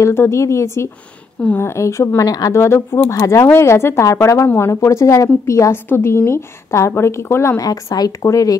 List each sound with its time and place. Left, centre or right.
0.0 s a woman's voice: left
2.5 s a woman's voice: left
7.5 s a woman's voice: left